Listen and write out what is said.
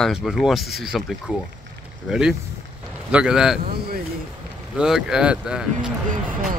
But who wants to see something cool? Ready? Look at that. I'm ready. Look at that. Beautiful.